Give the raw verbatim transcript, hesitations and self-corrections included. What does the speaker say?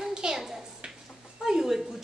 Kansas. Are you a good